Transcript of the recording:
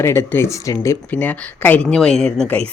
എടുത്ത് വെച്ചിട്ടുണ്ട്. പിന്നെ കരിഞ്ഞു പോയിരുന്നു ഗൈസ്.